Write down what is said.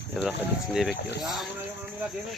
Evraklar bitsin diye bekliyoruz.